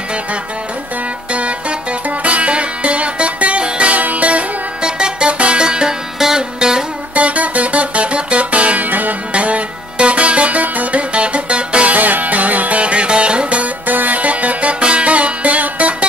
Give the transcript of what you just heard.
(no speech)